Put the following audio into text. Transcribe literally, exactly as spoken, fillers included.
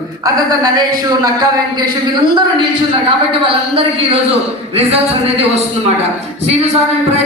ఆ తర్వాత నరేష్, నక్కా వెంకటేష్, వీళ్ళందరూ నిల్చున్నారు కాబట్టి వాళ్ళందరికీ ఈరోజు రిజల్ట్స్ అనేది వస్తుందన్నమాట. శ్రీను స్వామి.